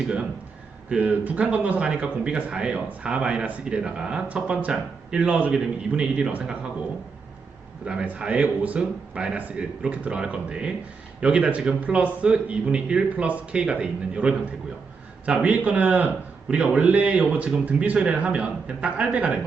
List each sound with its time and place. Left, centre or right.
0.9 s a man's voice: centre
8.0 s a man's voice: centre